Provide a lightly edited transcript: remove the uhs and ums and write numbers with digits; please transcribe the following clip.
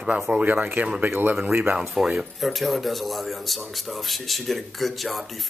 About before we got on camera, big 11 rebounds for you. You know, Taylor does a lot of the unsung stuff. She did a good job defensively.